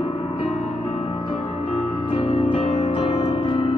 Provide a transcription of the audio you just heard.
(no speech)